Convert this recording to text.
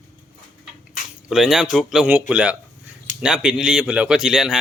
พู้นแหละ ยามสุกแล้วฮุกพู้นแหล้ว ยามเป็นอีหลีพู้นแหล้ว ค่อยสิแล่นหา